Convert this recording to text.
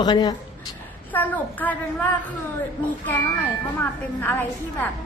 คะเนี่ย สรุปกลายเป็นว่าคือมีแก๊งใหม่เข้ามาเป็นอะไรที่แบบ